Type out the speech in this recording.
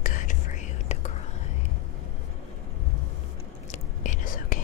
Good for you to cry. It is okay.